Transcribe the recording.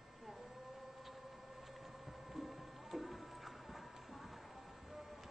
Yeah.